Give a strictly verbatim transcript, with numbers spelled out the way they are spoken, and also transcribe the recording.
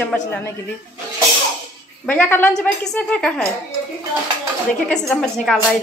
चम्मच लाने के लिए। भैया का लंच बैग किसने फेंका है? देखिए कैसे चम्मच निकाल रहा है।